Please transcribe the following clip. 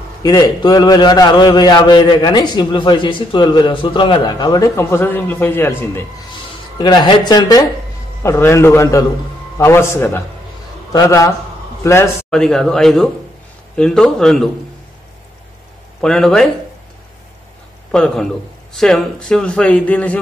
ఇదే 12/11 అంటే 60/55 కానీ సింప్లిఫై చేసి 12/11 సూత్రం కదా, కాబట్టి కంపల్సరీ సింప్లిఫై చేయాల్సిందే. ఇక్కడ హెచ్ అంటే 2 గంటలు అవర్స్ కదా, తర్వాత ప్లస్ 10 కాదు 5 ఇంటూ 2 12/11. సేమ్ సింప్లిఫై, దీన్ని.